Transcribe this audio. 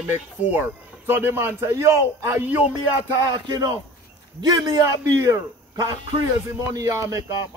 Mek four. So di man seh, "Yo, a yuh mi a talk, yuh know. Gi mi a beer. Cause crazy money yuh a mek off